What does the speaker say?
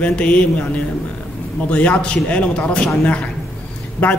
انت إيه يعني ما ضيعتش الاله وما تعرفش عنها حاجة. بعد.